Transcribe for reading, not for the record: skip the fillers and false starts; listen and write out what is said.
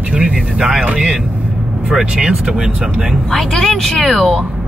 Opportunity to dial in for a chance to win something. Why didn't you?